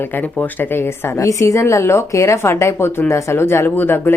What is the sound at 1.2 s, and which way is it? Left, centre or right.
Speech, left.